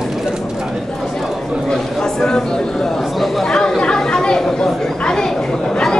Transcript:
تعال تعال علي علي علي.